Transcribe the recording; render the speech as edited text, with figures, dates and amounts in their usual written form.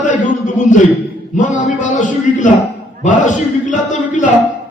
घेऊन डुबून जाईल. मग आम्ही बाराशिव विकला. बाराशिव विकला तर विकला.